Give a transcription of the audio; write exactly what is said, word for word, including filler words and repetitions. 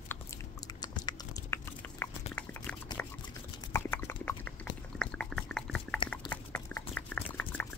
(no speech)